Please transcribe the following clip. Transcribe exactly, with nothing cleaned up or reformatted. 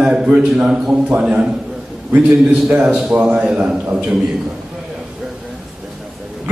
My brethren and companion within this diaspora island of Jamaica.